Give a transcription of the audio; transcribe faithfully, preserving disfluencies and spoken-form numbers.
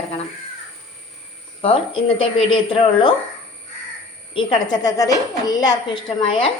ചേർക്കണം. അപ്പോൾ ഇന്നത്തെ വീഡിയോ ഇത്രയേ ഉള്ളൂ. ഈ കടച്ചക്കക്കറി എല്ലാവർക്കും ഇഷ്ടമായാൽ.